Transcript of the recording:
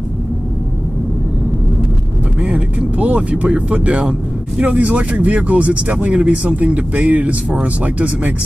But man, it can pull if you put your foot down. You know, these electric vehicles, it's definitely going to be something debated as far as like, does it make